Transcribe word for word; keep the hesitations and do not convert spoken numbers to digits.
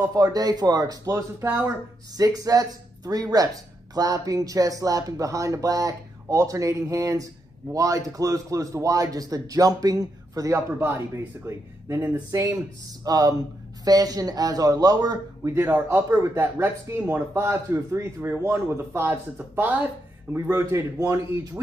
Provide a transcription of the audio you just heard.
Off our day for our explosive power, six sets, three reps. Clapping, chest slapping behind the back, alternating hands, wide to close, close to wide, just the jumping for the upper body, basically. Then in the same um, fashion as our lower, we did our upper with that rep scheme, one of five, two of three, three of one, with the five sets of five, and we rotated one each week.